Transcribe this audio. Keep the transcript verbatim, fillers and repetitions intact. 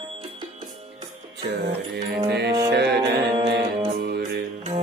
चरण शरण गुर।